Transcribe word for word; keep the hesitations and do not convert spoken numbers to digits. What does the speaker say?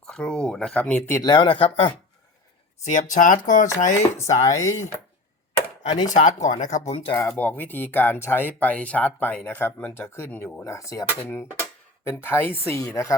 ครู่นะครับ นี่ติดแล้วนะครับอ่ะ เสียบชาร์จก็ใช้สาย อันนี้ชาร์จก่อนนะครับ ผมจะบอกวิธีการใช้ไปชาร์จไปนะครับ มันจะขึ้นอยู่นะ เสียบเป็น เป็น Type C นะครับ